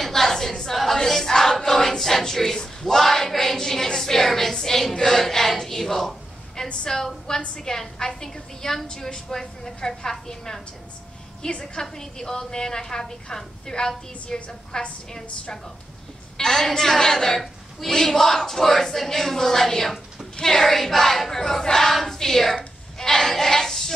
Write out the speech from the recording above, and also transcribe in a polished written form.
Lessons of this outgoing century's wide-ranging experiments in good and evil. And so, once again, I think of the young Jewish boy from the Carpathian Mountains. He has accompanied the old man I have become throughout these years of quest and struggle. And together, we walk towards the new millennium, carried by a profound fear and